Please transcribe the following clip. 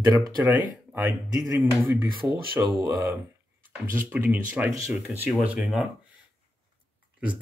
Drip tray. I did remove it before, so I'm just putting in slightly so you can see what's going on. This